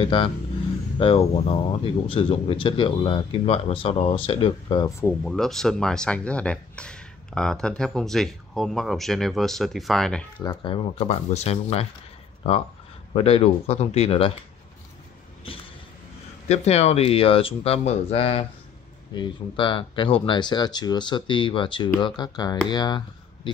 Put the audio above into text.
Titan. Dial của nó thì cũng sử dụng cái chất liệu là kim loại và sau đó sẽ được phủ một lớp sơn mài xanh rất là đẹp. Thân thép không gỉ, Hallmark of Geneva Certified này là cái mà các bạn vừa xem lúc nãy. Đó, với đầy đủ các thông tin ở đây. Tiếp theo thì chúng ta mở ra thì chúng ta cái hộp này sẽ là chứa certi và chứa các cái.